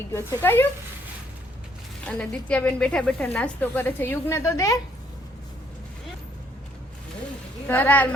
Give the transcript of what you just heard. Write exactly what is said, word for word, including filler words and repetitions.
ગયો છે કયું. અને દિત્યાબેન બેઠા બેઠા નાસ્તો કરે છે. યુગને તો દે ધરાર.